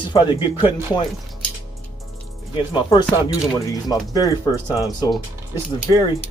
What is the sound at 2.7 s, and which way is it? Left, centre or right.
Speech, centre.